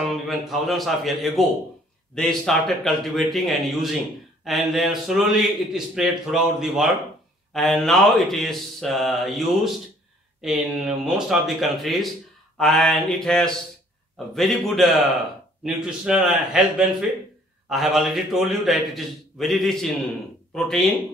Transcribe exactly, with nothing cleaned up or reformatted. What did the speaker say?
Even thousands of years ago, they started cultivating and using, and then slowly it spread throughout the world, and now it is uh, used in most of the countries, and it has a very good uh, nutritional and health benefit. I have already told you that it is very rich in protein.